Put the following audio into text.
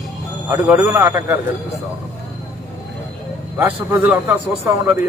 అడుగడుగున ఆటంకాలు కల్పిస్తా ఉన్నారు. రాష్ట్ర ప్రజలంతా చూస్తూ ఉన్నారు.